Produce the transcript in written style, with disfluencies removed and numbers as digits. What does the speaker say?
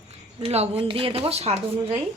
লবণ দিয়ে দেবো স্বাদ অনুযায়ী।